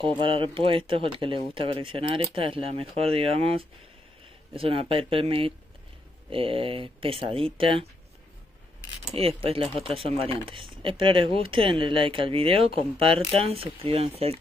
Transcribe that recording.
Como para repuestos o el que le gusta coleccionar. Esta es la mejor, digamos. Es una Papermate pesadita. Y después las otras son variantes. Espero les guste, denle like al video, compartan, suscríbanse al